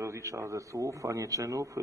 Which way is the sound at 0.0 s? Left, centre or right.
Right.